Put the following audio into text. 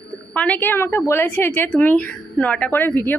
অনেকেই আমাকে বলেছে যে তুমি 9টা করে ভিডিও।